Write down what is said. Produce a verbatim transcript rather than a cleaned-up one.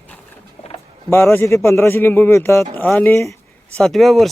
बाराशे ते पंधराशे लिंबू मिळतात आणि सातव्या वर्षी.